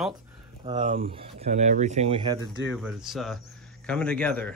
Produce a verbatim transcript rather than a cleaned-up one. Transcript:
Um, kind of everything we had to do, but it's uh, coming together.